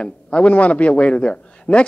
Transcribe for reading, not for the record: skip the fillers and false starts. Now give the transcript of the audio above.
I wouldn't want to be a waiter there. Next.